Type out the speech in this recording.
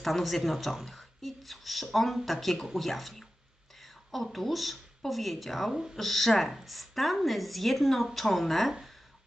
Stanów Zjednoczonych. I cóż on takiego ujawnił? Otóż powiedział, że Stany Zjednoczone